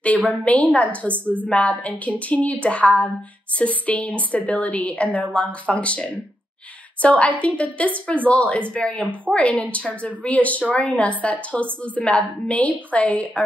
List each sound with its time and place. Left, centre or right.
0.3 s a woman's voice: left
1.0 s a woman's voice: right
1.5 s a woman's voice: left